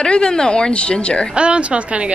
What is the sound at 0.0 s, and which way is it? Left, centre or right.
Speech, left.